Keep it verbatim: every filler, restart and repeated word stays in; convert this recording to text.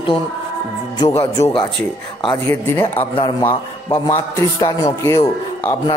নতুন যোগাযোগ আছে। আজকের দিনে আপনার মা বা মাতৃস্থানীয় কেউ আপনার।